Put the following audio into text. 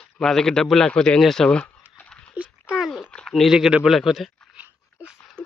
నా దగ్గర డబ్బులు లేకపోతే ఏం చేస్తావు? ఇస్తాను. నీ దగ్గర డబ్బులు లేకపోతే?